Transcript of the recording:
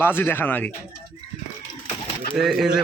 বাজি দেখান আগে। এই যে।